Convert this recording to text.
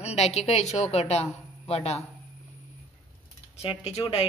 ഉണ്ടാക്കി കഴിച്ചു നോക്കട്ടോ വട. ചട്ടി ചൂടായി.